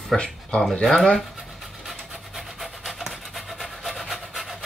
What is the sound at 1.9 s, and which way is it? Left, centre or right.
Pant, centre.